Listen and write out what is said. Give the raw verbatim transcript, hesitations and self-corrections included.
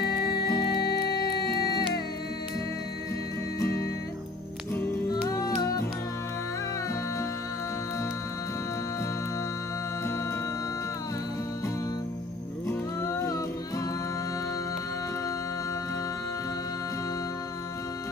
No.